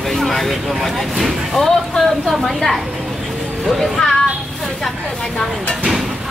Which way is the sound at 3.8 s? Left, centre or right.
Centre.